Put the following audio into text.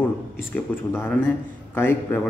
इसके कुछ उदाहरण हैं। कायिक।